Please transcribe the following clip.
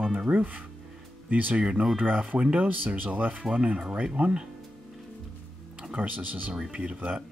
On the roof. These are your no draft windows. There's a left one and a right one. Of course, this is a repeat of that.